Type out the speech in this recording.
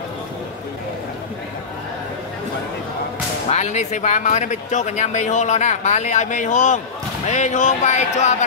បាទនេះសេវាមកនេះទៅចូលកញ្ញាមេងហួងឡណាបាទនេះឲ្យមេងហួងមេងហួងវាយជាប់។